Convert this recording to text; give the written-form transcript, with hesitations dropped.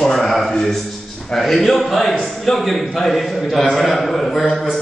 4.5 years. You're not paid. You're not getting paid if we don't. No, we're not, we're